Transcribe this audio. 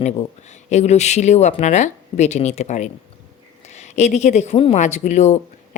নেব। এগুলো শিলেও আপনারা বেটে নিতে পারেন। এদিকে দেখুন মাছগুলো।